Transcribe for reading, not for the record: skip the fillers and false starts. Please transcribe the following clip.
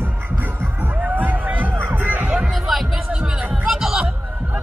Jordan is like, bitch, leave me the fuck alone.